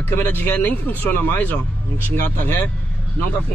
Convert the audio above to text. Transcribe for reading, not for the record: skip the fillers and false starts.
A câmera de ré nem funciona mais, ó. A gente engata ré, não tá funcionando.